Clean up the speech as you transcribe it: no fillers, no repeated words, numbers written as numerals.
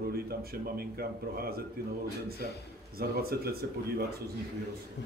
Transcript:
Tam všem maminkám proházet ty novorozence a za 20 let se podívat, co z nich vyrostlo.